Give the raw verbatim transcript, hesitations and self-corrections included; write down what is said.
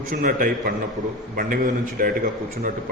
కూర్చున్నట్టు అయి పడినప్పుడు, బండి మీద నుంచి డైరెక్ట్గా కూర్చున్నట్టు.